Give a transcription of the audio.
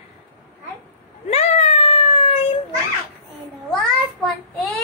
9. And the last one is.